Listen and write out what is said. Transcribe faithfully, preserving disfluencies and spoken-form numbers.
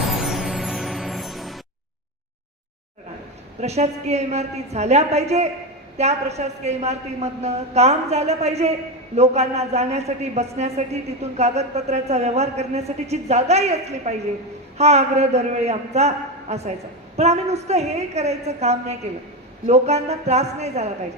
प्रशासकीय इमारती झाल्या पाहिजे, त्या प्रशासकीय इमारतीमधनं काम झालं पाहिजे, लोकांना जाण्यासाठी, बसण्यासाठी, तिथून कागदपत्राचा व्यवहार करण्यासाठीची जागाही असली पाहिजे. हा आग्रह दरवेळी आमचा असायचा. पण आम्ही नुसतं हे करायचं काम नाही केलं, लोकांना त्रास नाही झाला पाहिजे.